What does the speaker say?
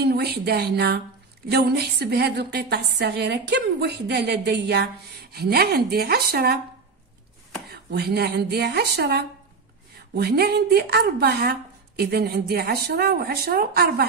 وحدة هنا؟ لو نحسب هذه القطع الصغيرة كم وحدة لدي؟ هنا عندي 10، وهنا عندي 10، وهنا عندي 4. إذا عندي 10 و10 و4.